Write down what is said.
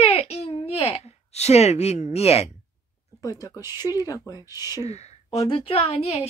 音乐。是音乐。 뭐 자꾸 슐이라고 해. 슐. 我的专业。